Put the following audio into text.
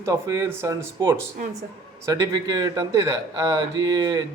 Affairs and Sports ಹ್ಞೂ sir. Certificate ಅಂತ ಇದೆ. ಜಿ.